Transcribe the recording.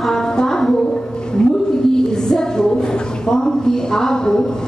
आफताब हो, मुल्क की इज्जत हो, कौम की आग हो।